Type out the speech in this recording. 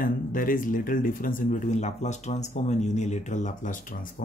There is little difference in between Laplace transform and unilateral Laplace transform.